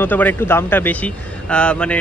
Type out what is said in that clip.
হতে পারে একটু দামটা বেশি, মানে।